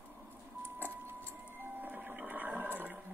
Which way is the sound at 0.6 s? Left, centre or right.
Right.